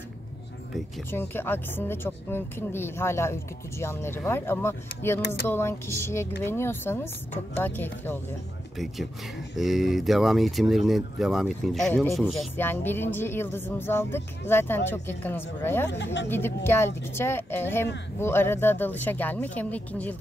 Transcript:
Peki. Çünkü aksinde çok mümkün değil. Hala ürkütücü yanları var ama yanınızda olan kişiye güveniyorsanız çok daha keyifli oluyor. Peki. Devam eğitimlerine devam etmeyi düşünüyor musunuz? Evet, edeceğiz. Yani birinci yıldızımızı aldık. Zaten çok yakınız buraya. Gidip geldikçe hem bu arada dalışa gelmek hem de ikinci yıldız.